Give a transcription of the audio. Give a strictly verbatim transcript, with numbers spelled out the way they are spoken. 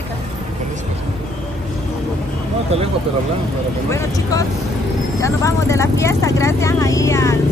No, está lejos, pero hablamos para Bueno, chicos, ya nos vamos de la fiesta. Gracias ahí al